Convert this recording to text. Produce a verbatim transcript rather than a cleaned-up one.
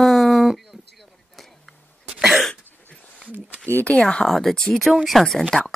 嗯，一定要好好的集中向神祷告。